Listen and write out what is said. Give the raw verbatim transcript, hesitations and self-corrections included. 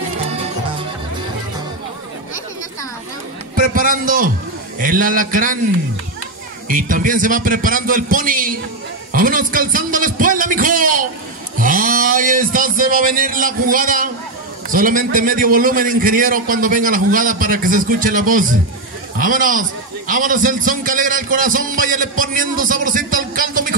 Preparando el alacrán. Y también se va preparando el pony. Vámonos calzando la espuela, mijo. Ahí está, se va a venir la jugada. Solamente medio volumen, ingeniero, cuando venga la jugada para que se escuche la voz. Vámonos, vámonos, el son que alegra el corazón. Váyale poniendo saborcito al caldo, mijo.